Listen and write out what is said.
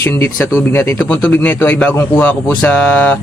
Dito sa tubig natin. Ito pong tubig na ito ay bagong kuha ko po sa